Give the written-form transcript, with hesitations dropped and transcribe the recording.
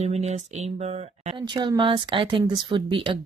Luminous Amber Essential Musk. I think this would be a